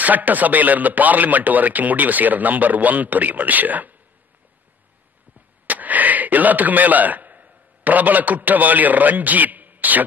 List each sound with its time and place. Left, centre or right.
0.0 s speech: right
5.7 s a man's voice: right